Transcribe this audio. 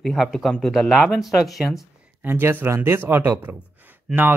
We have to come to the lab instructions and just run this AutoProof. Now